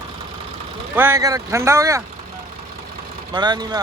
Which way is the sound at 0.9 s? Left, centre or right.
Centre.